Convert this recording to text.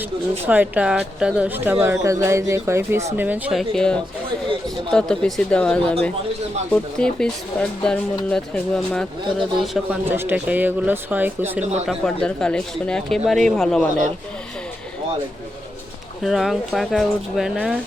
6টা, 8টা, 10টা, 12টা যাই যে কয় পিস নেবেন তত পিসই দেওয়া যাবে। প্রতি পিস পর্দার মূল্য থাকবে মাত্র 250 টাকা। এগুলো 6 কুচির মোটা পর্দার কালেকশন, একেবারেই ভালো মানের, রং পাকা উঠবে না।